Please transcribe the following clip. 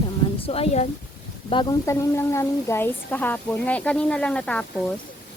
Naman. So ayan, bagong tanim lang namin guys kahapon. Kanina lang natapos.